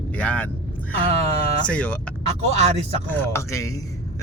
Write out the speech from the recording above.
Yan. Sa'yo. Ako, Aries ako. Okay.